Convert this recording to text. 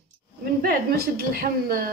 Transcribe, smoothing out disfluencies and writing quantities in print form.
من بعد ما شد اللحم.